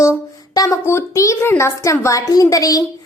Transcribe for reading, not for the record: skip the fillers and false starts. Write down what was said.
తమకు తీవ్ర నష్టం వాటిల్లిందని.